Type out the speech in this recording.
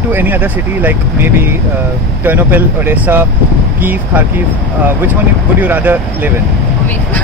To any other city, like maybe Ternopil, Odessa, Kiev, Kharkiv, which one would you rather live in? Lviv.